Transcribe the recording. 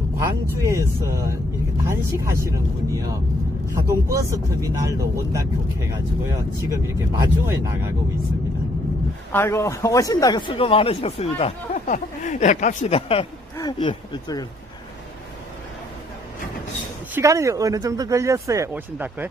광주에서 이렇게 단식하시는 분이요, 하동버스 터미널로 온다고 해가지고요, 지금 이렇게 마중을 나가고 있습니다. 아이고, 오신다고 수고 많으셨습니다. 예, 갑시다. 예, 이쪽으로. 시간이 어느 정도 걸렸어요, 오신다고요?